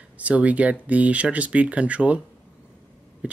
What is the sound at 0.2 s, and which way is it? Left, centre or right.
Speech, right.